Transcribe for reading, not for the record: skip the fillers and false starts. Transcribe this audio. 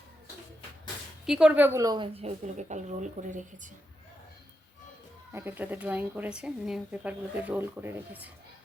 কি করবে ওগুলো? ওইগুলোকে কাল রোল করে রেখেছে, এক একটাতে ড্রয়িং করেছে, নিয়ে পেপারগুলোকে রোল করে রেখেছে।